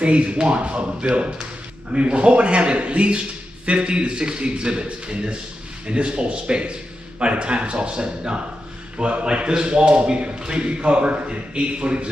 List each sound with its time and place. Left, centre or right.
0.0 s a man's voice: right